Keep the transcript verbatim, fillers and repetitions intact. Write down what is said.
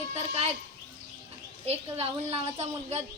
तर काय, एक राहुल नावाचा मुलगा.